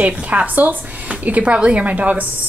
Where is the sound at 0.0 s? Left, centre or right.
Right.